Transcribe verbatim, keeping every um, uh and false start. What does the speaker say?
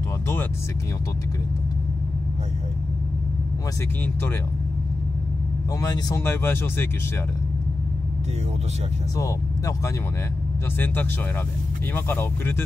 はどうやって責任を取ってくれたと。はいはい。お前責任取れよ。お前に損害賠償請求してやる。っていう脅しが来た。そう。で、他にもね、じゃあ選択肢を選べ。今から遅れて。